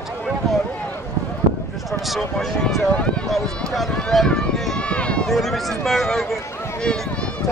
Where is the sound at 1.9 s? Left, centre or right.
Centre.